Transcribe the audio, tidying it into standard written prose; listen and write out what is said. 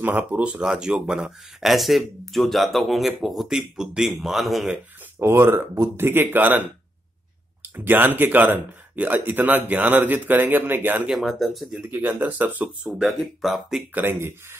महापुरुष राजयोग बना। ऐसे जो जातक होंगे बहुत ही बुद्धिमान होंगे और बुद्धि के कारण, ज्ञान के कारण इतना ज्ञान अर्जित करेंगे, अपने ज्ञान के माध्यम से जिंदगी के अंदर सब सुख सुविधा की प्राप्ति करेंगे।